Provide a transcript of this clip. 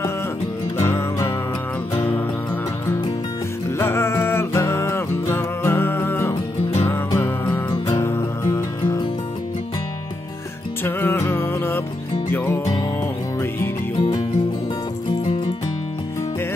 La la la la la la la la la la. Turn up your radio.